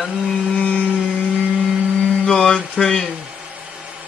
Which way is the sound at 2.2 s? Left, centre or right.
Centre.